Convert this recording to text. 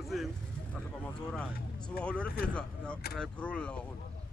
Ra tlhapa matsogo ra ya. So bagolo re fetsa ra e phorolla bagolo.